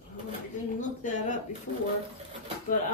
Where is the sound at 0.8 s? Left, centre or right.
Left.